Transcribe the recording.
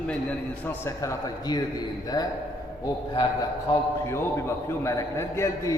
Yani insan sekerata girdiğinde o perde kalkıyor, bir bakıyor melekler geldi.